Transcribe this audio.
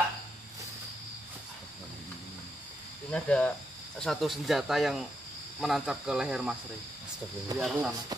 Ini ada satu senjata yang menancap ke leher Mas Rey. Di arah sana.